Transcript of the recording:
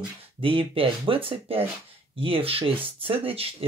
de5, bc5, ef6, cd4,